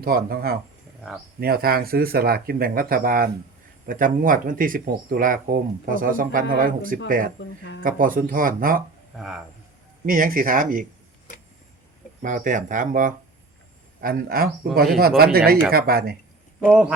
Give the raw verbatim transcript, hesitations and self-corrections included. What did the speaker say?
ทรของเฮา ครับ แนวทางซื้อสลากกินแบ่งรัฐบาล ประจำงวดวันที่ สิบหก ตุลาคม พศ สองพันห้าร้อยหกสิบแปด กับพอสุนทรเนาะ ครับ มีหยังสิถามอีกบ่าวแต้มถามบ่อันเอ้าคุณพ่อสุนทรฝันจังไดอีกครับบาดนี้ บ่.